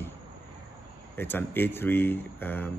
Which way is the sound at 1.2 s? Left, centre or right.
Centre.